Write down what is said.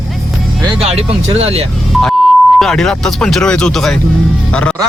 अरे, गाडी पंक्चर झाली आहे. गाडीला आत्ताच पंक्चर व्हायचं होतं काय? अरे.